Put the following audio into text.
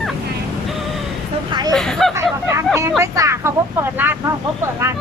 เซอร์ไพรส์เซอร์ไพรส์บอกยางแพงเลยจ้ะเขาก็เปิดร้านน้องเขาเปิดร้าน